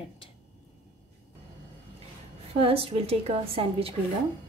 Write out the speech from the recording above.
First, we'll take a sandwich griller.